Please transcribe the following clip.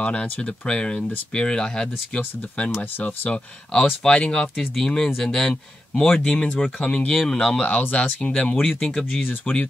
God answered the prayer. In the spirit, I had the skills to defend myself. So I was fighting off these demons, and then more demons were coming in, and I was asking them, what do you think of Jesus? What do you